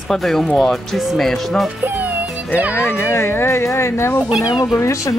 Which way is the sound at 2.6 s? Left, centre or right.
Right.